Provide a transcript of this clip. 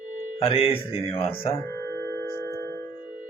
Hare Srinivasa.